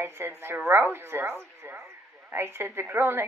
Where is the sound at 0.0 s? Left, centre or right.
Right.